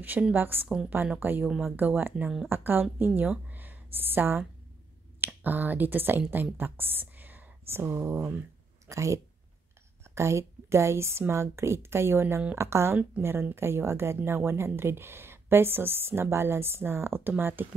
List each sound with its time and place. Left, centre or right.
0.0 s a woman's voice: right